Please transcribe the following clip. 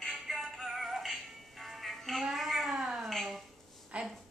Wow. I